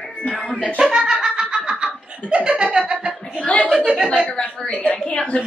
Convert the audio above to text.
I don't want that. I can live with looking like a referee. I can't live.